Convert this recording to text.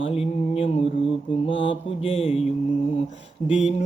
మాలిన్యము రూపుమాపు జేయుము. దీను.